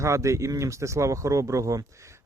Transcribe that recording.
Бригади імені Мстислава Хороброго.